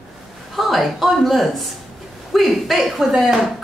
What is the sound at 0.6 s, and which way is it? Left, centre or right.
A woman's voice, centre.